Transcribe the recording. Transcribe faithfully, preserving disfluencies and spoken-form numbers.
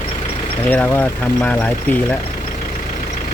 อันนี้เราก็ทำมาหลายปีแล้ว